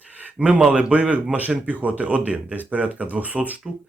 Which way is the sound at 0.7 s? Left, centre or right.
Right.